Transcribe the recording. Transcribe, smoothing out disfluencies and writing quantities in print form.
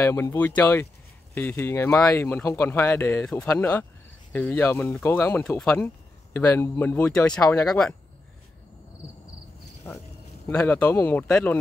Mình vui chơi thì ngày mai mình không còn hoa để thụ phấn nữa. Thì bây giờ mình cố gắng mình thụ phấn thì về mình vui chơi sau nha các bạn. Đây là tối mùng 1 Tết luôn.